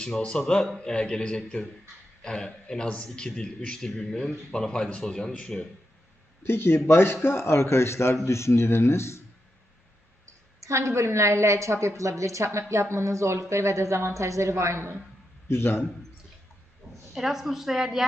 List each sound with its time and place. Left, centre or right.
0.0 s a man's voice: centre
6.4 s a man's voice: left
10.6 s a woman's voice: right
15.4 s a man's voice: left
16.8 s a sound: centre
17.2 s a woman's voice: centre